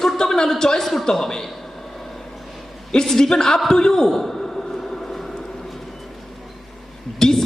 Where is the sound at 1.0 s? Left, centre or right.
Centre.